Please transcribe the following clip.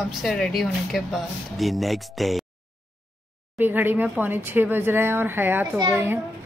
से रेडी होने के बाद। The next day. अभी घड़ी में 5:45 बज रहे हैं और हयात हो गई हैं।